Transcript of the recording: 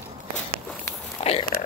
Fire.